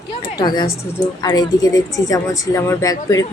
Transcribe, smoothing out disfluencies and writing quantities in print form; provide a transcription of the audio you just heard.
একটু আগে আসতে হতো। আর এইদিকে দেখছি যে আমার ছেলে আমার ব্যাগ পেড়ে।